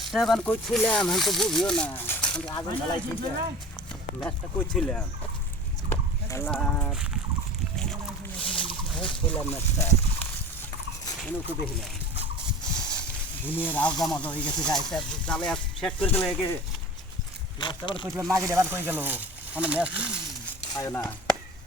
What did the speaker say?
ম্যাচটা কই ছিলাম আমি তো বুঝিও না, আমি আগুন জ্বালাইছি। ম্যাচটা কই ছিলাম? শালার কই ছিলাম ম্যাচটা? কোনো তো দেখি না। দুনিয়ার আওজা মাজা হয়ে গেছে, গাইটা জালে শেষ করে দিল একে। ম্যাচটা আবার কই ছিলাম, মাগির আবার কই গেল? কোনো ম্যাচ পায় না।